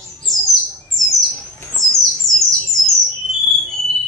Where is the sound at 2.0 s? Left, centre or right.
Centre.